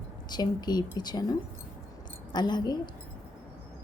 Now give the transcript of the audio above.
చెమ్కి ఇప్పించాను. అలాగే.